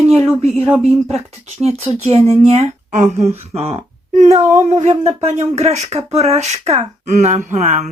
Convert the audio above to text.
Nie lubi i robi im praktycznie codziennie. Otóż to. No, mówią na panią Graszka Porażka. Naprawdę.